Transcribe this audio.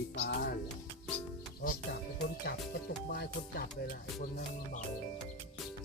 ปลาแหละ พอจับไอ้คนจับก็ตกมาไอ้คนจับเลยล่ะไอ้คนนั้นมันเบา